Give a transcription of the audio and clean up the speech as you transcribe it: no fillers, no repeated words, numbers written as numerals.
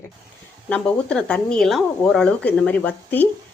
நம்ம ஊற்றுன தண்ணியெல்லாம் ஓரளவுக்கு இந்த மாதிரி வற்றி.